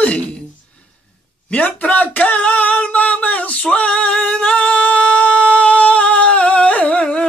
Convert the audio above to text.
Mientras que el alma me suena.